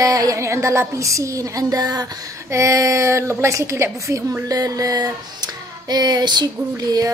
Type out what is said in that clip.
يعني عندها la piscine، عندها البلايص اللي كيلعبوا فيهم شي يقولوا لي.